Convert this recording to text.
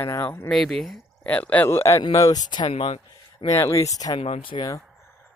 Now, maybe. At most 10 months. I mean, at least 10 months ago.